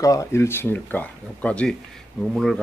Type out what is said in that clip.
1층일까? 여기까지 의문을.